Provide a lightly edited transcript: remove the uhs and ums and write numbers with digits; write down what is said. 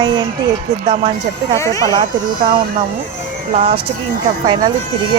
ఏంటి ఎక్కిద్దామా అని చెప్పి కాసేపు అలా తిరుగుతూ ఉన్నాము. లాస్ట్కి ఇంకా ఫైనల్ తిరిగే.